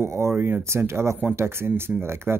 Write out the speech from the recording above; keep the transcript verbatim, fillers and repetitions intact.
or you know, send to other contacts, anything like that.